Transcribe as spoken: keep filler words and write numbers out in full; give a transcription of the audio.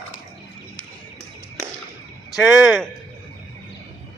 چھے۔